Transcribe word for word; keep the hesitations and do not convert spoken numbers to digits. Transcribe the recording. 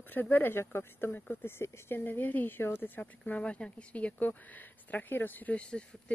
Předvedeš, jako přitom jako ty si ještě nevěříš, jo, ty třeba překonáváš nějaký svý jako strachy, rozšiřuješ si furt ty.